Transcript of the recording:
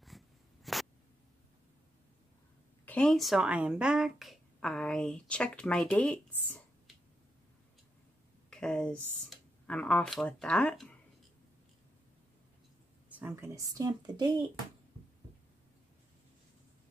Okay, so I am back. I checked my dates because I'm awful at that. So I'm going to stamp the date.